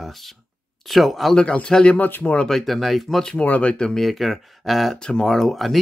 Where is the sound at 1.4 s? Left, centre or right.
Left.